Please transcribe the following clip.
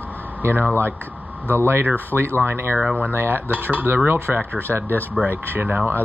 You know, like the later Fleetline era when the real tractors had disc brakes, you know.